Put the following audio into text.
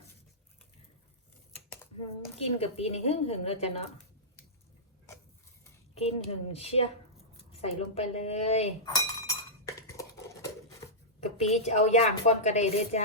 กินกะปินี่หึ่งๆเลยจ้ะเนาะ กินหึงเชีย ใส่ลงไปเลย กะปิจะเอาย่างก่อนก็ได้เด้อจ้า